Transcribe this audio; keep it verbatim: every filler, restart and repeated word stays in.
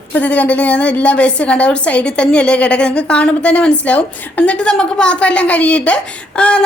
അപ്പോൾ ഇത് കണ്ടില്ലേ, ഞാൻ എല്ലാം വേസ്റ്റ് കണ്ട ഒരു സൈഡിൽ തന്നെയല്ലേ കിടക്കുന്നത്, നിങ്ങൾക്ക് കാണുമ്പോൾ തന്നെ മനസ്സിലാവും. എന്നിട്ട് നമുക്ക് പാത്രം എല്ലാം കഴുകിയിട്ട്.